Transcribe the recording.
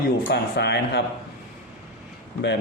อยู่ฝั่งซ้ายนะครับ แบบ